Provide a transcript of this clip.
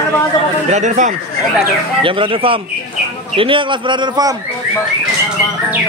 Brother Farm. Yang Brother Farm. Ini yang kelas Brother Farm.